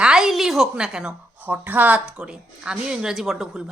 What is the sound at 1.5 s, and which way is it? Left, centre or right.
Speech, right.